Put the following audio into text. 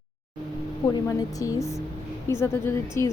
পরিমাণে চিজ। পিৎজাতে যদি চিজ।